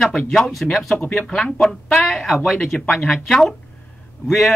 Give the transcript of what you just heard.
ប្រយោជន៍សម្រាប់សុខភាពខ្លាំង ប៉ុន្តែអ្វីដែលជាបញ្ហាចោតវា។